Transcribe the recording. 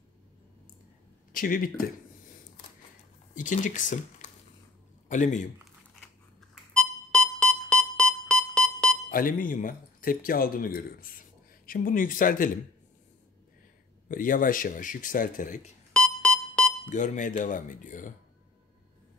Çivi bitti. İkinci kısım alüminyum. Alüminyuma tepki aldığını görüyoruz. Şimdi bunu yükseltelim. Böyle yavaş yavaş yükselterek görmeye devam ediyor.